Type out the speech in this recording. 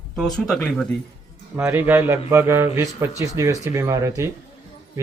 તો શું તકલીફ હતી? મારી ગાય લગભગ 20-25 દિવસથી બીમાર હતી.